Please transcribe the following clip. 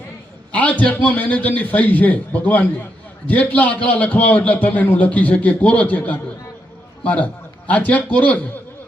આ ચેકમાં મેનેજરની સહી છે ભગવાનની. જેટલા આંકડા લખવા હોય એટલા તમે એનું લખી શકીએ. કોરો ચેક આપ્યો મારા, આ ચેક કોરો છે.